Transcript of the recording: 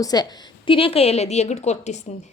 తినేకయ్యలేదు, ఎగుడు కొట్టిస్తుంది.